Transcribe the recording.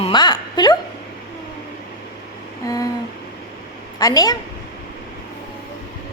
అమ్మ పిలు. అన్నయ్య.